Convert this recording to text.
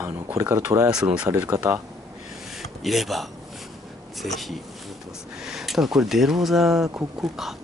これからトライアスロンされる方いればぜひ思ってます。ただこれデローザ、ここ。